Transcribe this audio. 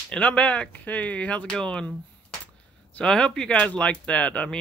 And I'm back. Hey, how's it going? So I hope you guys liked that.